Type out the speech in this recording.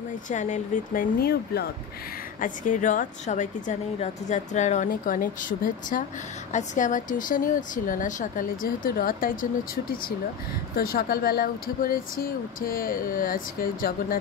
My channel with my new blog. আজকে রথ, সবাইকে জানাই রথযাত্রার অনেক অনেক শুভেচ্ছা। আজকে আমার টিউশনিও ছিল না সকালে, যেহেতু রথ তাই জন্য ছুটি ছিল। তো সকালবেলা উঠে পড়েছি, উঠে আজকে জগন্নাথ।